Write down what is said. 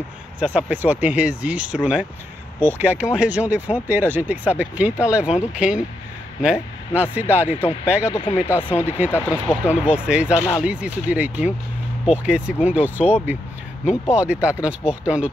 Se essa pessoa tem registro, né? Porque aqui é uma região de fronteira, a gente tem que saber quem tá levando quem, né, na cidade. Então pega a documentação de quem tá transportando vocês, analise isso direitinho, porque segundo eu soube, não pode estar transportando.